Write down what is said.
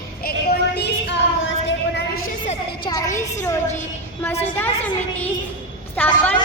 29 August 1947 रोजी मसुदा समिती स्थापन.